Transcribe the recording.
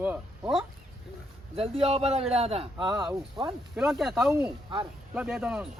હો, જલ્દી આવો પાછા વેડા હતા. હા, આવું. કોણ? પેલો કહેતા હું. હાર. પેલા બે ત્રણ.